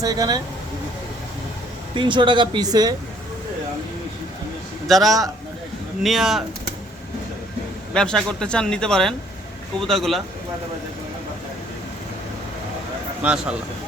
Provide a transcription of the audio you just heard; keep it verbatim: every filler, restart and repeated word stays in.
এখানে তিনশো টাকা পিসে। যারা নিয়ে ব্যবসা করতে চান নিতে পারেন কবুতরগুলা, মাশাল্লাহ।